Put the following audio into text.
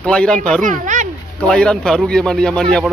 Kelahiran baru. Kelahiran baru ki mania-mania.